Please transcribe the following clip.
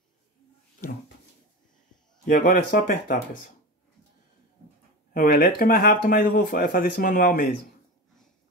Pronto. E agora é só apertar, pessoal. O elétrico é mais rápido, mas eu vou fazer esse manual mesmo.